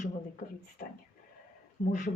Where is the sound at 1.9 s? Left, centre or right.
Left.